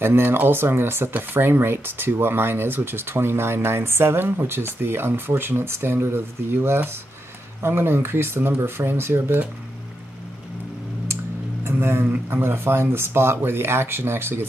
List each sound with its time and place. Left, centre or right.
0.0 s speech: right
11.6 s a man's voice: right